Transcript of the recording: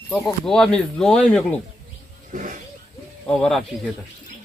તો કોક જોવાય મેકલું. ઓ વરાપસી છે તો.